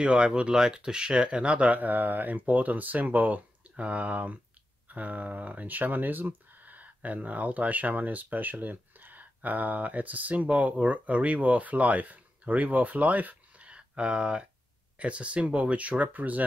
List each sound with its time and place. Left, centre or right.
0.0 s speech: centre